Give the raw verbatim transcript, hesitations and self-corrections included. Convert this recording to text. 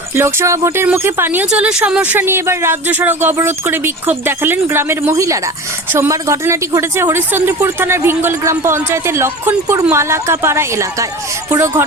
লোকসভা ভোটের মুখে পানীয় জলের সমস্যা নিয়ে এবার রাজ্য সড়ক অবরোধ করে বিক্ষোভ দেখালেন গ্রামের মহিলারা। সোমবার ঘটনাটি ঘটেছে হরিশ্চন্দ্রপুর থানার ভিঙ্গল গ্রাম পঞ্চায়েতের লক্ষণপুর মালাকাপাড়া এলাকায়। পুরো।